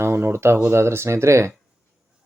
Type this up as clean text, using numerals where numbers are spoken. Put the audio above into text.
ನಾವು ನೋಡ್ತಾ ಹೋಗೋದಾದ್ರೆ ಸ್ನೇಹಿತರೆ.